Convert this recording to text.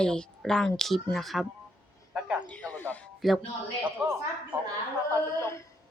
ล่างคลิปนะครับ แล้ว